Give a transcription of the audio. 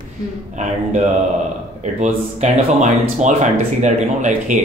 And it was kind of a mild, small fantasy that, you know, like, hey,